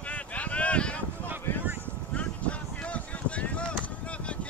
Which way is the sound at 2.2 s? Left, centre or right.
Centre.